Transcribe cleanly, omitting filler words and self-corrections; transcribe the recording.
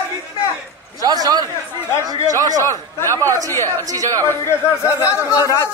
Sir sir sir sir यहाँ पर अच्छी है, अच्छी जगह।